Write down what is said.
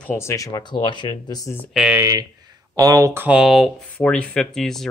Pull station in my collection. This is a Autocall 4050